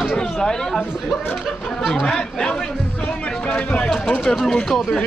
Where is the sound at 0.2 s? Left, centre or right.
Centre.